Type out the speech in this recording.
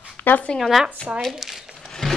Nothing on that side.